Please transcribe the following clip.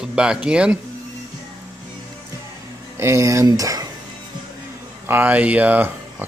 Back in, and I